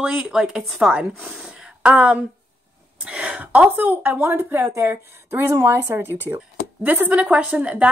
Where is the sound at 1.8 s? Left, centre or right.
Right.